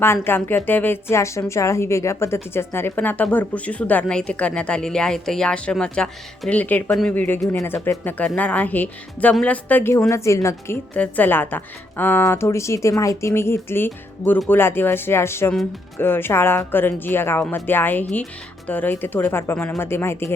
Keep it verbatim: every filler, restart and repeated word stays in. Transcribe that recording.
बांधकाम किंवा त्यावेळेची आश्रमशाळा ही वेगळ्या पद्धतीची असणार आहे, पण आता भरपूरशी सुधारणा इथे करण्यात आलेली आहे. तर या आश्रमाच्या रिलेटेड पण मी व्हिडिओ घेऊन येण्याचा प्रयत्न करणार आहे, जमलंच तर घेऊनच येईल नक्की. तर चला आता थोडीशी इथे माहिती मी घेतली. गुरुकुल आदिवासी आश्रम शाळा करंजी या गावामध्ये आहे ही. तर इथे थोडेफार प्रमाणामध्ये माहिती.